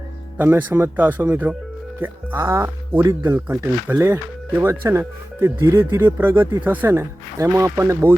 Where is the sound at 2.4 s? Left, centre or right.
Right.